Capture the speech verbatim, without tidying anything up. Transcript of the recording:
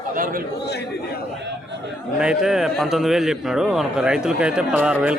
అయితే పంతొమ్మిది వేలు చెప్పినాడు. మనకు రైతులకైతే పదహారు వేలు.